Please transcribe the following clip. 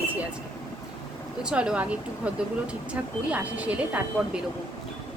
আজকে। তো চলো আগে একটু ঘরদোরগুলো ঠিকঠাক করি, আশিস এলে তারপর বেরোবো।